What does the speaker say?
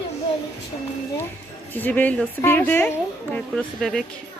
Böyle çevirince. Cici Bella'sı. Bir de Her şey evet, burası bebek.